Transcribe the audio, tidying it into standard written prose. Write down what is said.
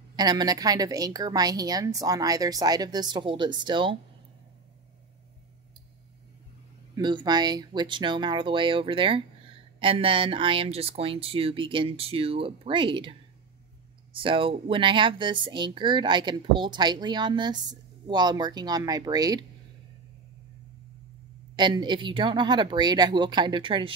And I'm going to kind of anchor my hands on either side of this to hold it still. Move my witch gnome out of the way over there. And then I am just going to begin to braid. So when I have this anchored, I can pull tightly on this while I'm working on my braid. And if you don't know how to braid, I will kind of try to